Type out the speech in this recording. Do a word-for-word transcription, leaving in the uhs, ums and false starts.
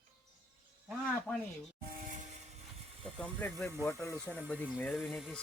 હા, પાણી. તો કમ્પ્લીટ ભાઈ, બોટલો છે ને બધી મેળવી નાખી.